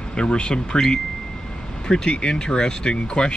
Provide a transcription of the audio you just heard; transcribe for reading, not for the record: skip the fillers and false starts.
There were some pretty interesting questions.